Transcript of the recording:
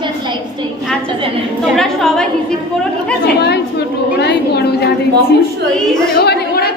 Lifestyle. আচ্ছা, তোমরা সবাই ভিজিট করো, ঠিক আছে? সবাই ছোট, ওরাই বড় যা দেখছি। অবশ্যই। ওরা।